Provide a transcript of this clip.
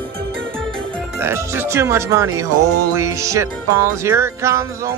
That's just too much money. Holy shit balls, here it comes. Oh.